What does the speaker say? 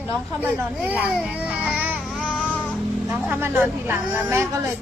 น้องเข้ามานอนทีหลังไงคะ น้องเข้ามานอนทีหลังแล้วแม่ก็เลย